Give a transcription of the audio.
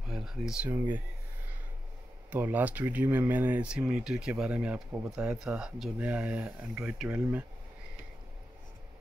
खैर खैरियत से होंगे। तो लास्ट वीडियो में मैंने इसी मॉनिटर के बारे में आपको बताया था जो नया है एंड्रॉयड 12 में।